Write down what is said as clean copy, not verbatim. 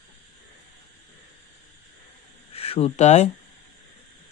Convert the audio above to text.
সুতায়।